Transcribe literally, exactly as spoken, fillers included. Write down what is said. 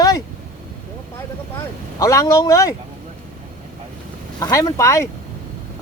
เลย เดี๋ยวก็ไปเดี๋ยวก็ไป เอาลังลงเลย ให้มันไป